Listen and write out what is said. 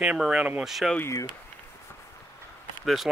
Camera around, I'm going to show you this.